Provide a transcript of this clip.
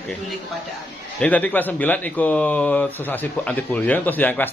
Peduli kepada anak. Jadi tadi kelas 9 ikut sosialisasi anti bullying, terus yang kelas